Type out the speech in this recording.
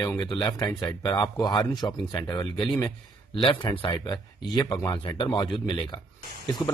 होंगे तो left hand side पर आपको हारून शॉपिंग सेंटर वाली गली में left hand side पर ये पकवान सेंटर मौजूद मिलेगा। इसको।